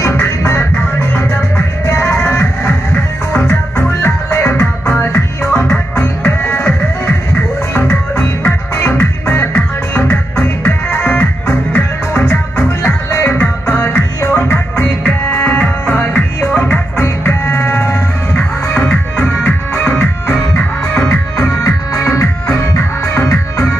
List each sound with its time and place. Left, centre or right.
0.0 s music: left
21.1 s music: left